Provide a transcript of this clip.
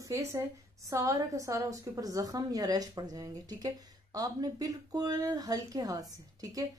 Face है सारा का सारा उसके ऊपर जख्म या रैश पड़ जाएंगे, ठीक है। आपने बिल्कुल हल्के हाथ से, ठीक है।